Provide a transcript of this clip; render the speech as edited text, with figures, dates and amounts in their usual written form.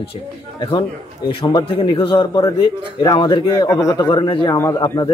এখন এই সোমবার থেকে নিখোঁজ হওয়ার পরে দিয়ে এরা আমাদেরকে অবগত করে না যে আপনাদের।